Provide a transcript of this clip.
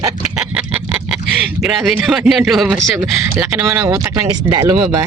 Grabe naman yun, lumabas yung laki naman ng utak ng isda lumabas.